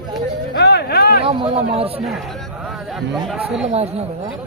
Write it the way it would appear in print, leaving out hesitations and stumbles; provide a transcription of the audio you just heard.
మళ్ళా మార్చిన, సెల్లు మార్చినా కదా.